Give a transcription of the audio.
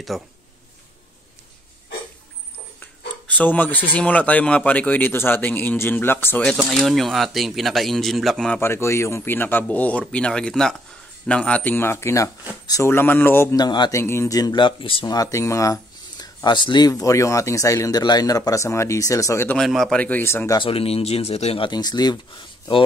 Ito. So magsisimula tayo mga parekoy dito sa ating engine block. So ito ngayon yung ating pinaka-engine block mga parekoy, yung pinakabuo or pinakagitna ng ating makina. So laman loob ng ating engine block is yung ating mga sleeve or yung ating cylinder liner para sa mga diesel. So ito ngayon mga parekoy isang gasoline engine. So ito yung ating sleeve or